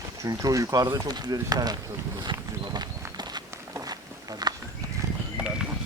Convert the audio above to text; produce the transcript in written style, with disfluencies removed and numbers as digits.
Çünkü o yukarıda çok güzel işler yapacağız burada. Civada. Kardeşim.